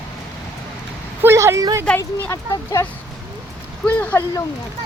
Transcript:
फुल हल्लोय guys मी आता, just फुल हल्लो मी आता.